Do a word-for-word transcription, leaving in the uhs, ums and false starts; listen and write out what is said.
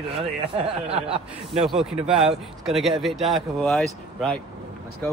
No fucking about. It's gonna get a bit dark otherwise. Right, let's go.